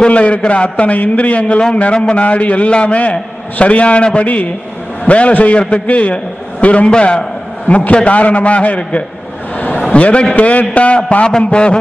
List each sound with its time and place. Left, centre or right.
0.0 s a man's voice: left
7.6 s a man's voice: left
11.2 s a man's voice: left